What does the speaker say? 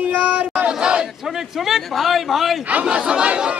শ্রমিক শ্রমিক ভাই ভাই।